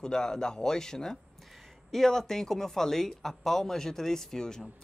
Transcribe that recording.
Da Reusch, né? E ela tem, como eu falei, a Palma G3 Fusion.